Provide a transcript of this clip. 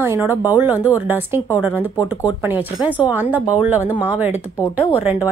என்னோட பவுலில் வந்து ஒரு டஸ்டிங் பவுடர் வந்து போட்டு கோட் பண்ணி வச்சிருப்பேன். ஸோ அந்த பவுலில் வந்து மாவை எடுத்து போட்டு ஒரு 2